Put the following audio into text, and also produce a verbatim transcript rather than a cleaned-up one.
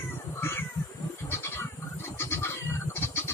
(no speech)